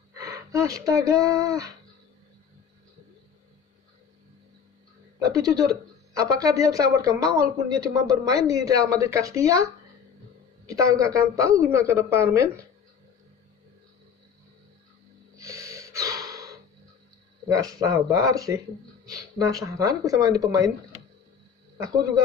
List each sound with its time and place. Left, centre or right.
0.1 s speech: centre
5.2 s speech: centre
10.7 s speech: centre
15.3 s gasp: centre
17.5 s speech: centre
21.8 s speech: centre